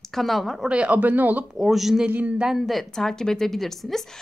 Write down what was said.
kanal var. Oraya abone olup orijinalinden de takip edebilirsiniz.